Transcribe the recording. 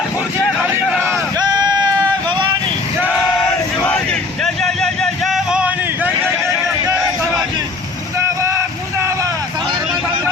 जय भवानी, जय शिवाजी, जय जय जय जय जय भवानी, जय जय जय जय शिवाजी. मुर्दाबाद, मुर्दाबाद.